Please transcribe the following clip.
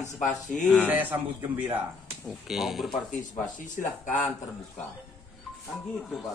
Partisipasi. Saya sambut gembira. Oke. Mau berpartisipasi silahkan, terbuka. Kan gitu, Pak.